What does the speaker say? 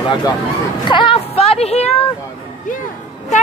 Can I have fun here? Yeah.